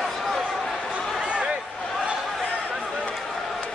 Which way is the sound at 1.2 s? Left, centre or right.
Right.